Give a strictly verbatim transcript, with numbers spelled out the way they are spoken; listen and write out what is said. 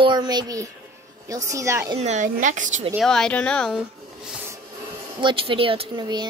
Or maybe you'll see that in the next video. I don't know which video it's gonna be in.